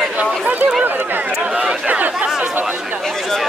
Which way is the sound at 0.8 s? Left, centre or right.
Right.